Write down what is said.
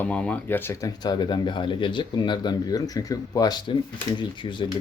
Damağıma gerçekten hitap eden bir hale gelecek. Bunu nereden biliyorum? Çünkü bu açtığım ikinci 250